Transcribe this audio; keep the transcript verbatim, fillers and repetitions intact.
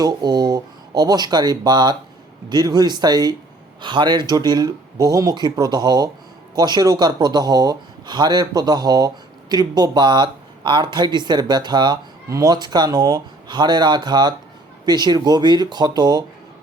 ও অবশকারী বাত, দীর্ঘস্থায়ী হাড়ের জটিল বহুমুখী প্রদাহ, কশেরুকার প্রদাহ, হাড়ের প্রদাহ, তীব্র বাত, আর্থ্রাইটিসের ব্যথা, মচকানো, হাড়ের আঘাত, পেশির গভীর ক্ষত।